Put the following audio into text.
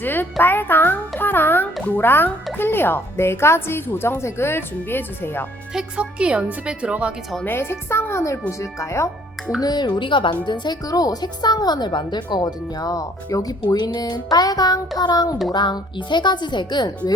빨강, 파랑, 노랑, 클리어 네 가지 조정색을 준비해주세요. 색 섞기 연습에 들어가기 전에 색상환을 보실까요? 오늘 우리가 만든 색으로 색상환을 만들 거거든요. 여기 보이는 빨강, 파랑, 노랑 이 세 가지 색은